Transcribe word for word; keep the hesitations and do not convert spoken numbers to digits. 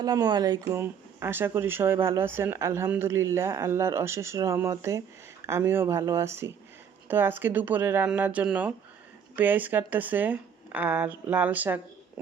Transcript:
আসসালামু আলাইকুম। আশা করি সবাই ভালো আছেন। আলহামদুলিল্লাহ, আল্লাহর অশেষ রহমতে আমিও ভালো আছি। তো আজকে দুপুরে রান্নার জন্য পেঁয়াজ কাটতেছে আর লাল শাক।